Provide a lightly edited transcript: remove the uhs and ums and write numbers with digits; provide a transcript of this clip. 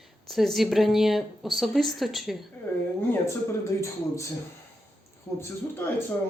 Це зібрані особисто чи? Ні, це передають хлопці. Хлопці звертаються.